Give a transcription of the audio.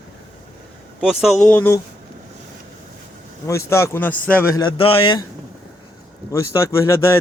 По салону. Ось так у нас все виглядає. Ось так виглядає.